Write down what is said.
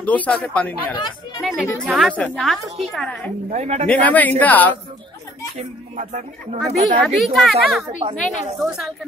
2 साल से पानी नहीं आ रहा है। नहीं, यहाँ तो ठीक आ रहा है। नहीं मैम, इनका मतलब अभी का है ना, अभी नहीं, 2 साल का।